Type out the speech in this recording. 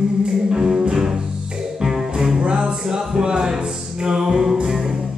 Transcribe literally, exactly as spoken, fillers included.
Brow soft white snow.